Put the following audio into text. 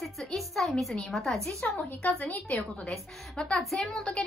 説一切見ずに、また辞書も引かずにっていうことです。また全問解ける。